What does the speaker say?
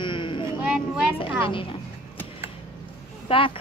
When come? Back.